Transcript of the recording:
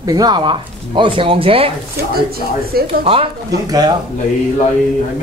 明啦係嘛？哦，成行寫寫多字，寫多啊？點解啊？離例係咩？